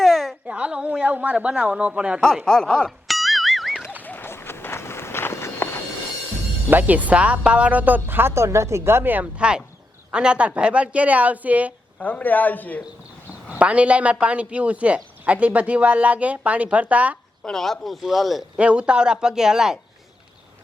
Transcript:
એ હાલો, હું આવું, મારે બનાવો ન પડે એટલે. હાલ હાલ હાલ. બાકી સા પાવાનો તો થાતો જ નથી, ગમે એમ થાય. અને તાર ભાઈબંધ ક્યારે આવશે? હમણે આવશે. પાણી લાય, મારે પાણી પીવું છે. આટલી બધી વાર લાગે પાણી ભરતા? પણ આપું છું, હાલે. એ ઉતાવળા પગે હલાય.